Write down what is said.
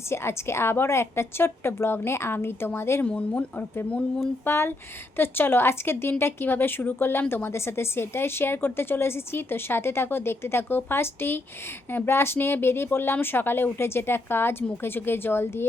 আজকে আবারও একটা ছোট্ট ব্লগ নিয়ে আমি তোমাদের মুনমুন ওরফে মুনমুন পাল। তো চলো আজকের দিনটা কিভাবে শুরু করলাম তোমাদের সাথে সেটাই শেয়ার করতে চলে এসেছি। তো সাথে থাকো, দেখতে থাকো। ফার্স্টেই ব্রাশ নিয়ে বেরিয়ে পড়লাম। সকালে উঠে যেটা কাজ, মুখে চোখে জল দিয়ে।